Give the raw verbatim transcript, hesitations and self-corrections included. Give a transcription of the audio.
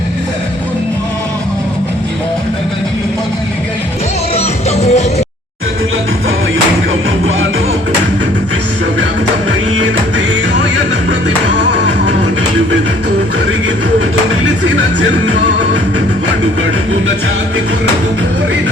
విశ్వవ్యాప్తమైంది ఆయన ప్రతిమ, నిలువెత్తు కరిగిపోతూ నిలిచిన జన్మ, అడుగడుగున జాతి కొరకు కోరిన.